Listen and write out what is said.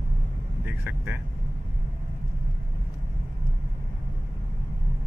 देख सकते हैं।